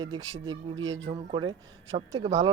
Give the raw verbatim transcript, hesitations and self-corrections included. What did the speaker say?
এদিক সেদিক ঘুরিয়ে ঝুম করে। সব থেকে ভালো।